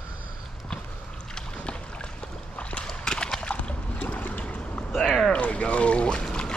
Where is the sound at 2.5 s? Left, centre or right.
Left.